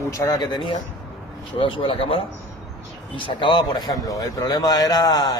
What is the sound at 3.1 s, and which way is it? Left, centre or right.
Speech, left.